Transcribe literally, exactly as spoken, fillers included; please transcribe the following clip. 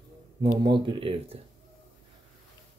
Normal bir evdir.